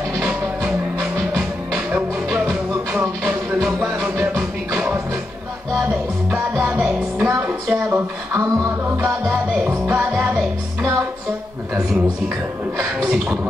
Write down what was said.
And when brotherhood come first, then the line will never be crossed. About that bass, no trouble. I'm all about that bass, no trouble. На тази музика. Всичко това.